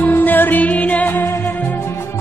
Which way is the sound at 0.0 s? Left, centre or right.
Left.